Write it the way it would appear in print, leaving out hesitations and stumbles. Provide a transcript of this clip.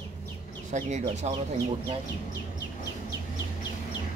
Sạch thì đoạn sau nó thành một ngay.